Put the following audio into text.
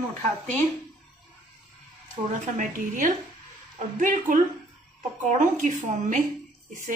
उठाते हैं थोड़ा सा मटेरियल और बिल्कुल पकौड़ों की फॉर्म में इसे।